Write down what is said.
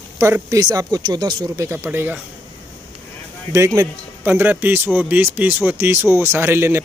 पर पीस आपको 1400 रुपये का पड़ेगा। बैग में 15 पीस हो, 20 पीस हो, 30 हो, वो सारे लेने।